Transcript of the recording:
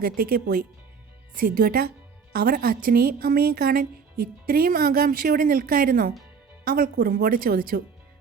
അകത്തേക്ക് പോയി. സിദ്ധുവേട്ടാ, അവർ അച്ഛനെയും അമ്മയെയും കാണാൻ ഇത്രയും ആകാംക്ഷയോടെ നിൽക്കായിരുന്നോ? അവൾ കുറുമ്പോടെ ചോദിച്ചു.